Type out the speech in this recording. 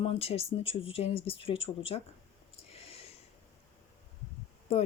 Zaman içerisinde çözeceğiniz bir süreç olacak. Böyle.